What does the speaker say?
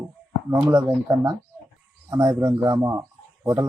Nomula Venkanna, అనాయపురం Gram hotel.